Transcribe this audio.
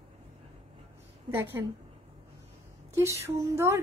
দেখেন কি সুন্দর।